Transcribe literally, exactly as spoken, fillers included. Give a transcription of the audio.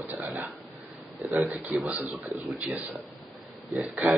Wata'ala ya tsarkake masa zuciyarsa, ya kare.